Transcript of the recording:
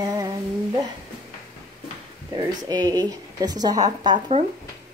And this is a half bathroom.